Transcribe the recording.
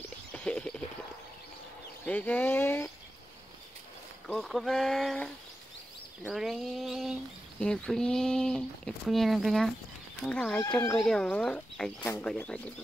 베베, 꼬꼬마, 노랭이, 예쁜이, 예쁜이는 그냥 항상 알짱거려, 알짱거려가지고.